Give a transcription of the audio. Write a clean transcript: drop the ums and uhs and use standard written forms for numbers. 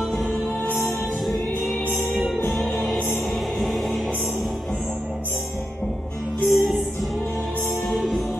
This.